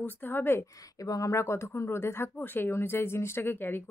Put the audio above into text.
বুঝতে হবে এবং আমরা কতক্ষণ রোদে থাকবো সেই অনুযায়ী জিনিসটাকে ক্যারি।